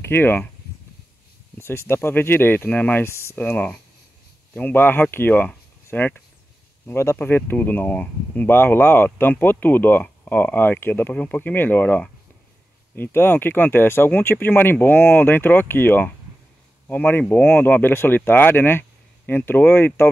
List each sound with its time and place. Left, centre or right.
0.0 s speech: left
1.6 s speech: left
6.9 s speech: left
7.2 s speech: left
8.5 s speech: left
12.9 s speech: left